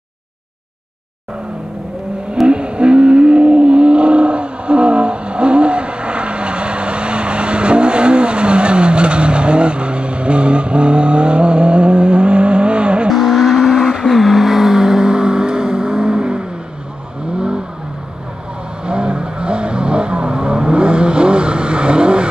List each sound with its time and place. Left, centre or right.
2.4 s a sound: right
13.1 s vehicle: centre
14.0 s vehicle: centre; by 16.4 s right
18.9 s vehicle: right